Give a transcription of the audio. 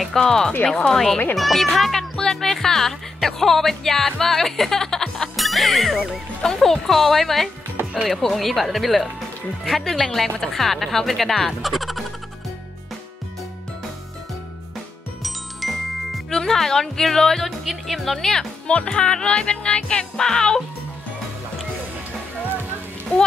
ก็ไม่ค่อยมีผ้ากันเปื้อนด้วยค่ะแต่คอเป็นยานมากเลย ต้องผูกคอไว้ไหมเออเดี๋ยวผูกตรงนี้ก่อนจะได้ไม่เลอะ ถ้าดึงแรงๆมันจะขาดนะคะเป็นกระดาษ ลืมถ่ายตอนกินเลยจนกินอิ่มแล้วเนี่ยหมดถาดเลยเป็นไงแกงเปล่า อ้